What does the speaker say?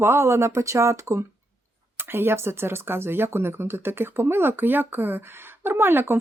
На початку. Я все це розказую, як уникнути таких помилок, як нормально,